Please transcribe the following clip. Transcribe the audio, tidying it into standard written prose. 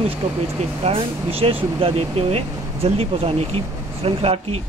Stoppage के कारण विशेष सुविधा देते हुए जल्दी पहुंचाने की श्रृंखला की।